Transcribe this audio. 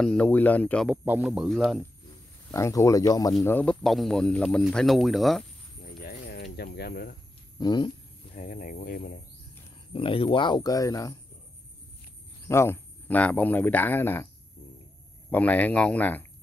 Nuôi lên cho búp bông nó bự lên. Ăn thua là do mình nữa, búp bông mình là mình phải nuôi nữa. Này giải 100 gram nữa đó. Ừ. Hai cái này của em rồi nè. Cái này thì quá ok nè. Đúng không? Nè, bông này bị đã nè. Bông này hay ngon nè.